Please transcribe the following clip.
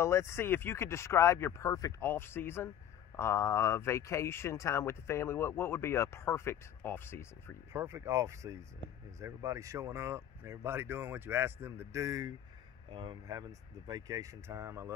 Let's see, if you could describe your perfect off season, vacation time with the family, what would be a perfect off season for you? Perfect off season is everybody showing up, everybody doing what you ask them to do, having the vacation time. I love.